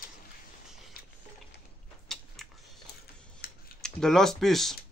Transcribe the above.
The last piece.